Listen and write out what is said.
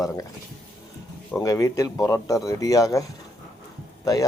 பாருங்கள், உங்கள் வீட்டில் பரோட்டா ரெடியாக தயார்.